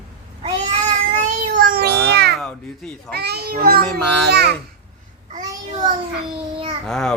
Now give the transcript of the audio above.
ไอ้อะไรยวงนี้อ่ะ ว้าวดูสิสองตัวนี้ไม่มาเลย อะไรยวงนี้อ่ะ อ้าว